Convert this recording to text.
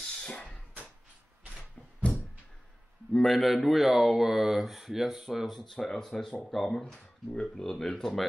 Men nu er jeg jo, ja, så er jeg så 53 år gammel. Nu er jeg blevet en ældre mand.